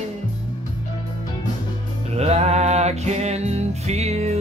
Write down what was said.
Well, I can feel.